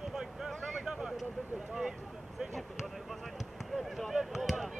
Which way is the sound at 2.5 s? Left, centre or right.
Centre.